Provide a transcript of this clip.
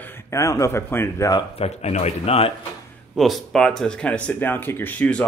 And I don't know if I pointed it out. In fact, I know I did not. A little spot to kind of sit down, kick your shoes off.